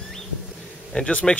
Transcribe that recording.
And just make